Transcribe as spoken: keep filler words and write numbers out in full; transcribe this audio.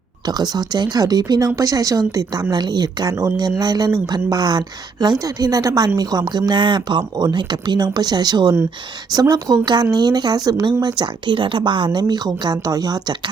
ธกสแจ้งข่าวดีพี่น้องประชาชนติดตามรายละเอียดการโอนเงินไร่ละ หนึ่งพัน บาท หลังจากที่รัฐบาลมีความคืบหน้าพร้อมโอนให้กับพี่น้องประชาชนสำหรับโครงการนี้นะคะสืบเนื่องมาจากที่รัฐบาลได้มีโครงการต่อยอดจาก